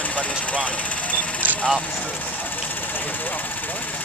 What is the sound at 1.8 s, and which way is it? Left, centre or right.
Speech, left.